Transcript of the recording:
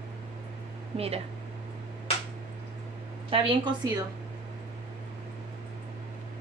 Mira, está bien cocido.